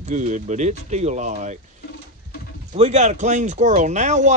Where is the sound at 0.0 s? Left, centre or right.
Right.